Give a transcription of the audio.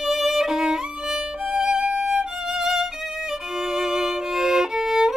(no speech)